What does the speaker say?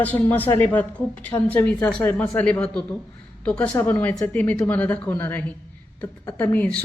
पासून मसाले भात खूप छान चवीचा असा मसाले भात होतो, तो कसा बनवायचा ते मी तुम्हाला दाखवणार आहे. तर आता मी.